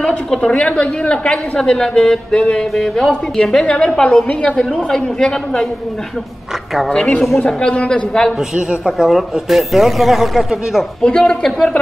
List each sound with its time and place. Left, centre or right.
0.0 s a woman's voice: centre
6.9 s a woman's voice: centre
8.4 s speech: centre
11.0 s a woman's voice: centre